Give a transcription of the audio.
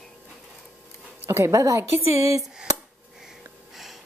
Okay, bye-bye. Kisses.